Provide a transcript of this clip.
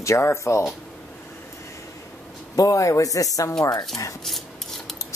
Jar full. Boy, was this some work.